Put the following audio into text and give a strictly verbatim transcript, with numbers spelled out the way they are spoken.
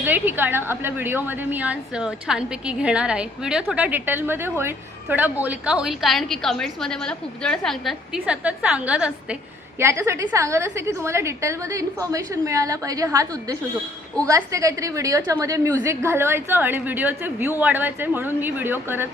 सगळी ठिकाणं आपल्या व्हिडिओमध्ये मी आज अ, छानपैकी घेणार आहे. व्हिडिओ थोडा डिटेलमध्ये होईल, थोडा बोलका होईल, कारण की कमेंट्समध्ये मला खूप जण सांगतात, ती सतत सांगत असते. याच्यासाठी सांगत असते की तुम्हाला डिटेलमध्ये इन्फॉर्मेशन मिळायला पाहिजे, हाच उद्देश होतो. उगाच ते काहीतरी व्हिडिओच्या मध्ये म्युझिक घालवायचं आणि व्हिडिओचे व्ह्यू वाढवायचे म्हणून मी व्हिडिओ करत.